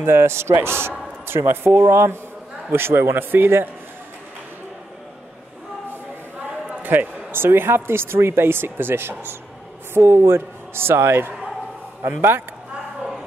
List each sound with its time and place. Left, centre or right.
0.0 s a man's voice: right
2.7 s speech: right
6.7 s speech: right
9.9 s a man's voice: right